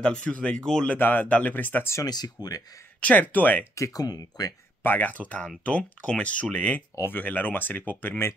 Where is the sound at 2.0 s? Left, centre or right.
Left.